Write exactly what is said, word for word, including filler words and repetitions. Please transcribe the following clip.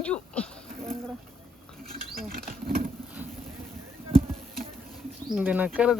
இந்த நக்கரை.